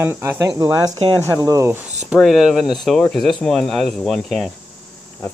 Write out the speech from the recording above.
I think the last can had a little sprayed out of it in the store, because this one, I just one can.